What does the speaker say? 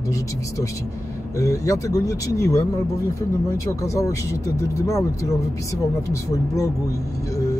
Do rzeczywistości. Ja tego nie czyniłem, albowiem w pewnym momencie okazało się, że te dyrdymały, które on wypisywał na tym swoim blogu i